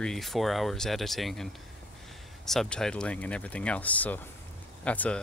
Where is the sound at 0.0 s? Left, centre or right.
Centre.